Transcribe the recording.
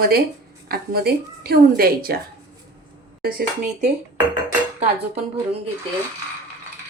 मध्ये आतमध्ये ठेवून द्यायच्या. तसेच मी इथे काजू पण भरून घेते.